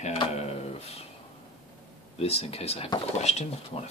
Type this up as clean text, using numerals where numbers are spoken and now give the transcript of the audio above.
Have this in case I have a question, I want to